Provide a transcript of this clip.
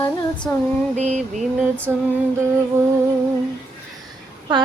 అనుచుండి వినుచుందువు.